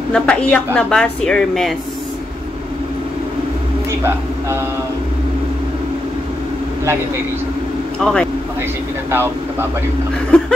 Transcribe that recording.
Napaiyak na ba si Hermes? Hindi ba? Lagi may reason. Okay. Baka isipin ng tao, nababaliw na ako.